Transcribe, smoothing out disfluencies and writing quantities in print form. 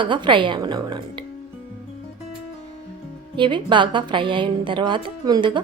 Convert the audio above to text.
బాగా ఫ్రై అవనివ్వండి. ఇవి బాగా ఫ్రై అయిన తర్వాత ముందుగా